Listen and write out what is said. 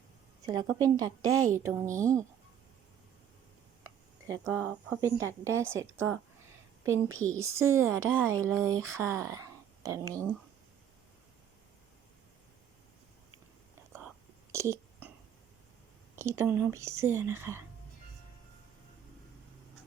เสร็จแล้วก็เป็นดักแด้อยู่ตรงนี้ แล้วก็พอเป็นดักแด้เสร็จก็เป็นผีเสื้อได้เลยค่ะ แบบนี้ แล้วก็คลิกตรงน้องผีเสื้อนะคะ